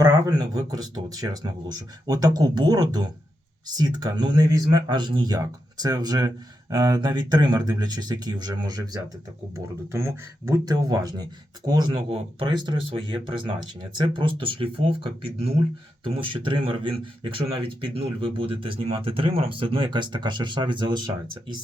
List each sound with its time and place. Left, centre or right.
0.0 s speech: centre
16.1 s speech: centre